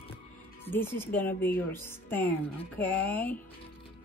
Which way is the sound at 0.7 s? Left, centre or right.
Centre.